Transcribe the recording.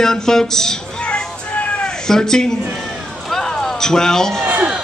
Down, folks. 13, 12.